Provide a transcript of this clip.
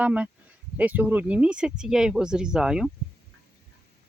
Саме десь у грудні місяці я його зрізаю.